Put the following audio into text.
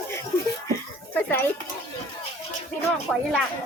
ไปใส่พี่น้องข่อยนี่ล่ะ